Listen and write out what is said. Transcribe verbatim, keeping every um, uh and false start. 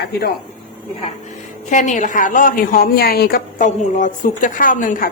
พี่น้องนี่ค่ะ แค่นี้ละค่ะรอให้หอมใหญ่กับเต้าหู้หลอดสุกจะข้าวหนึ่งค่ะ